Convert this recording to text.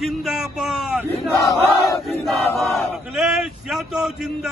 जिंदाबाद, अखिलेश यादव जिंदाबाद।